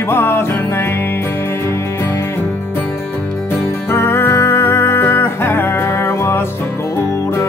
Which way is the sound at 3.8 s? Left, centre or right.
Left.